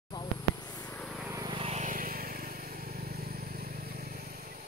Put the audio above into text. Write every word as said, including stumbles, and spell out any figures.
Voluness.